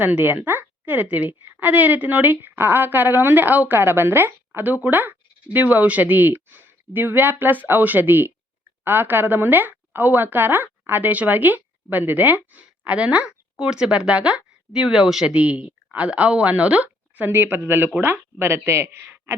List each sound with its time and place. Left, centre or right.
0.0 s a woman's voice: right; by 15.4 s centre
15.4 s a woman's voice: centre; by 19.4 s right